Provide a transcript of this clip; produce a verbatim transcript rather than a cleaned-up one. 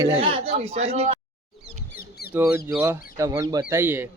તો જો તમને બતાવીએ.